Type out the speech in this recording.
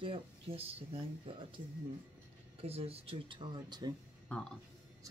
Up yesterday, but I didn't because I was too tired to. Oo.